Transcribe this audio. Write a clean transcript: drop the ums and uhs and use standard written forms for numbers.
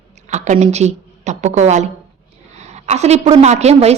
అక్కడి నుంచి తప్పుకోవాలి. అసలు ఇప్పుడు నాకేం వయసు.